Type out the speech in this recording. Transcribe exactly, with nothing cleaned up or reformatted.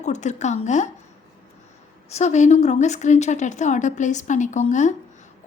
கொடுத்துருக்காங்க. ஸோ வேணுங்கிறவங்க ஸ்க்ரீன்ஷாட் எடுத்து ஆர்டர் ப்ளேஸ் பண்ணிக்கோங்க.